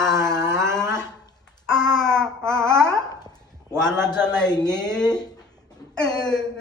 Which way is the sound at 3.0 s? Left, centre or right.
Centre.